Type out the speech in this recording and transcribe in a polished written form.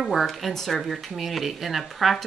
Work and serve your community in a practical